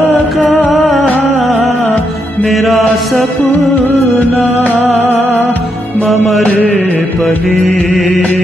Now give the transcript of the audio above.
मेरा सपना मरे पनि।